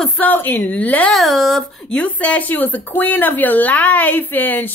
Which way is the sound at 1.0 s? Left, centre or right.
Centre.